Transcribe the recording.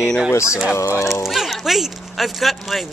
Whistle. Wait, I've got my.